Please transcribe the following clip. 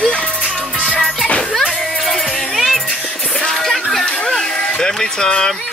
Family time.